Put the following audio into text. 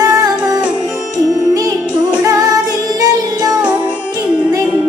നിന്നെ കൂടാതില്ലല്ലോ. ഇന്നെൻ.